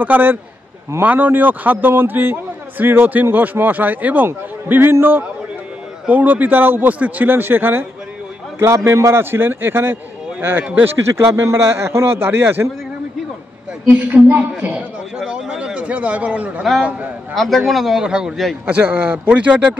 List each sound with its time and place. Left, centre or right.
0.0 s a man's voice: right
6.0 s a man's voice: right
13.8 s a man's voice: right
15.1 s a man's voice: centre
17.3 s a man's voice: centre
18.7 s a man's voice: right